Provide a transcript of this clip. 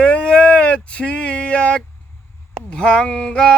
পেয়েছি এক ভাঙ্গা।